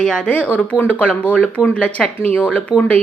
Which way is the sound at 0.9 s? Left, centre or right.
Left.